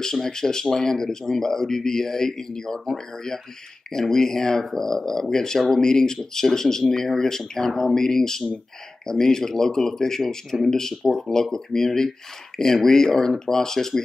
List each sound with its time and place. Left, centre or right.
0.0 s speech: centre